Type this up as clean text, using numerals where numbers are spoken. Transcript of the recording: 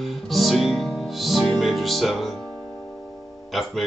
C, C major 7, F major.